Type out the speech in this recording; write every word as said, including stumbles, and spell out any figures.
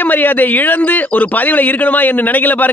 மரியாதை இழந்து ஒரு பதவியில இருக்கணுமா என்று நினைக்கல பாருங்க.